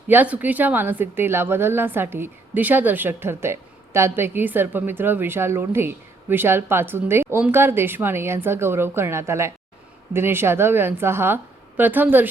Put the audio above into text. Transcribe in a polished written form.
या चुकीच्या मानसिकतेला बदलण्यासाठी दिशादर्शक ठरते. त्यापैकी सर्पमित्र विशाल लोंढे, विशाल पाचुंदे, ओमकार देशमाने यांचा गौरव करण्यात आलाय. दिनेश यादव यांचा हा प्रथमदर्शी.